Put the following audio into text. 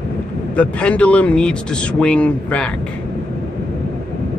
The pendulum needs to swing back.